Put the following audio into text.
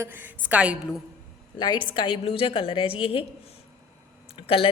sky blue, light sky blue جیہا colour ہے جی ایہہ کلر۔